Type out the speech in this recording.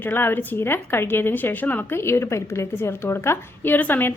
ആ ഒരു ചീര കഴുകിയതിന് ശേഷം നമുക്ക് ഈ ഒരു പരിപ്പിലേക്ക് ചേർത്ത് കൊടുക്കാം. ഈ ഒരു സമയത്ത്.